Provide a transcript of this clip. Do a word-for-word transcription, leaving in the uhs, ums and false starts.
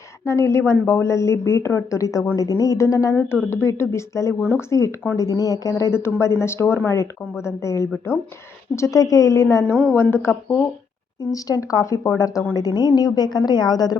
ನಾನಿಲ್ಲಿ ಒಂದು ಬೌಲಲ್ಲಿ ಬೀಟ್ರೋಟ್ ತುರಿ ತೊಗೊಂಡಿದ್ದೀನಿ. ಇದನ್ನು ನಾನು ತುರಿದ್ಬಿಟ್ಟು ಬಿಸಿಲಲ್ಲಿ ಒಣಗಿಸಿ ಇಟ್ಕೊಂಡಿದ್ದೀನಿ, ಯಾಕೆಂದರೆ ಇದು ತುಂಬ ದಿನ ಸ್ಟೋರ್ ಮಾಡಿ ಇಟ್ಕೊಬೋದು ಅಂತ ಹೇಳ್ಬಿಟ್ಟು. ಜೊತೆಗೆ ಇಲ್ಲಿ ನಾನು ಒಂದು ಕಪ್ಪು instant coffee powder ತೊಗೊಂಡಿದ್ದೀನಿ. ನೀವು ಬೇಕಂದರೆ ಯಾವುದಾದ್ರೂ.